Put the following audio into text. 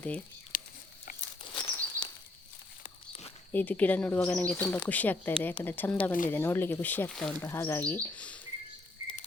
ಇದು ಗಿಡ ನೋಡುವಾಗ ನನಗೆ ತುಂಬ ಖುಷಿ ಆಗ್ತಾ ಇದೆ, ಯಾಕಂದರೆ ಚಂದ ಬಂದಿದೆ, ನೋಡಲಿಕ್ಕೆ ಖುಷಿ ಆಗ್ತಾ ಉಂಟು. ಹಾಗಾಗಿ.